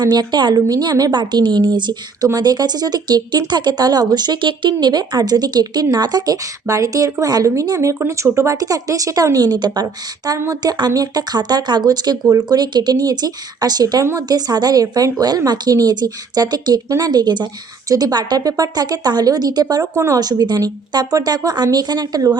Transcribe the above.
আমি একটা অ্যালুমিনিয়ামের বাটি নিয়ে নিয়েছি। তোমাদের কাছে যদি কেক টিন থাকে তাহলে অবশ্যই কেক টিন নেবে, আর যদি কেক টিন না থাকে বাড়িতে এরকম অ্যালুমিনিয়ামের কোনো ছোটো বাটি থাকলে সেটাও নিয়ে নিতে পারো। তার মধ্যে আমি একটা খাতার কাগজকে গোল করে কেটে নিয়েছি আর সেটার মধ্যে সাদা রিফাইন্ড অয়েল মাখিয়ে নিয়েছি যাতে কেকটা না লেগে যায়। যদি বাটার পেপার থাকে তাহলেও দিতে পারো, কোনো অসুবিধা নেই। তারপর দেখো আমি এখানে একটা লোহার।